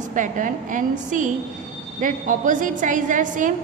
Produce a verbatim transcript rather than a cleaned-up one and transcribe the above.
Pattern and see that opposite sides are same.